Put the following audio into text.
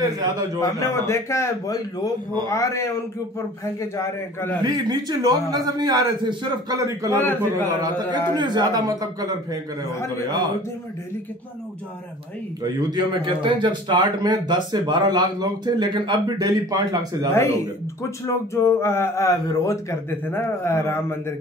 ज्यादा जो हमने वो देखा है भाई, लोग वो आ रहे हैं, उनके ऊपर फेंके जा रहे हैं कलर, नीचे लोग नजर नहीं आ रहे थे, सिर्फ कलर ही कलर ऊपर नजर आ रहा था, इतने ज्यादा मतलब कलर फेंक रहे हैं उधर यार। अयोध्या में डेली कितना लोग जा रहे हैं भाई। अयोध्या में कहते हैं जब स्टार्ट में 10 से 12 लाख लोग थे, लेकिन अब भी डेली 5 लाख से ज्यादा लोग हैं। कुछ लोग जो विरोध करते थे ना राम मंदिर।